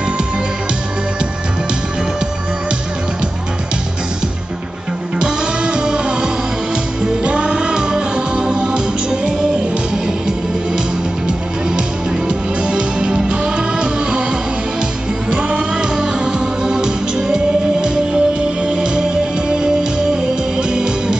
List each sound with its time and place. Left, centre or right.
5.2 s music: right
12.3 s music: centre
15.3 s music: right